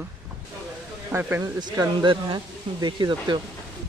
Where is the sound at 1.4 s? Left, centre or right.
Right.